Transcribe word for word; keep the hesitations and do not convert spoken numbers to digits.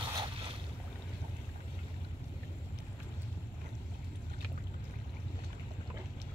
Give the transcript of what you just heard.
(no speech)